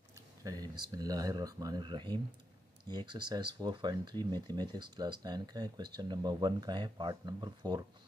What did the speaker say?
चलिए, बिस्मिल्लाहिर्रहमानिर्रहीम। ये exercise 4.3 mathematics class 9 का है, क्वेश्चन नंबर 1 का है, पार्ट नंबर 4।